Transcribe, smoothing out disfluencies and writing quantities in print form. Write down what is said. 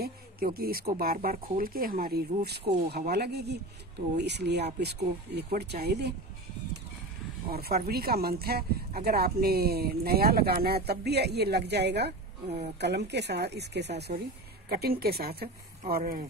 क्योंकि इसको बार बार खोल के हमारी रूट्स को हवा लगेगी, तो इसलिए आप इसको लिक्विड चाय दें। और फरवरी का मंथ है, अगर आपने नया लगाना है तब भी ये लग जाएगा कलम के साथ, इसके साथ सॉरी कटिंग के साथ। और।